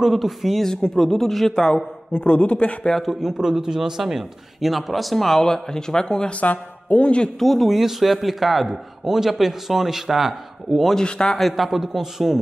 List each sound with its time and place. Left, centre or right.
0.0 s a man's voice: centre
2.1 s speech: left
2.9 s a man's voice: centre
6.4 s speech: left
7.3 s a man's voice: centre
11.0 s speech: centre
11.3 s a man's voice: centre